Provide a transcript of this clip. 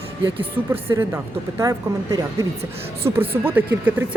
Як і суперсереда. Хто питає в коментарях. Дивіться, суперсубота тільки 30.